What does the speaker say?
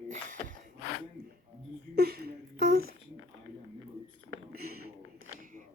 Al.